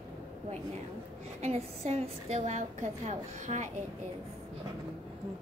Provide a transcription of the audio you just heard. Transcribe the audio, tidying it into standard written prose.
Right now. And the sun is still out because how hot it is.